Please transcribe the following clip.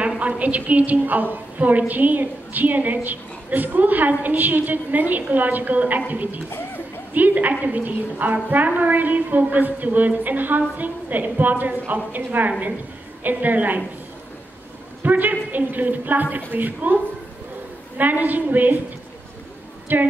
On educating for GNH, the school has initiated many ecological activities. These activities are primarily focused towards enhancing the importance of environment in their lives. Projects include plastic-free school, managing waste, turning